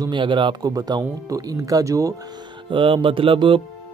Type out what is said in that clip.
में अगर आपको बताऊं तो इनका जो मतलब।